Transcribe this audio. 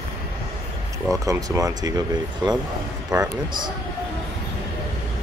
Welcome to Montego Bay Club Apartments.